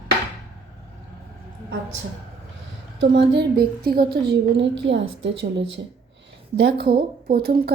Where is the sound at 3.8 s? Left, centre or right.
Right.